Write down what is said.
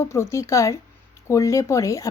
প্রতিকার করলে পরে।